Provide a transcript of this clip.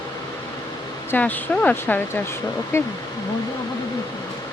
400 আর 450। ওকে।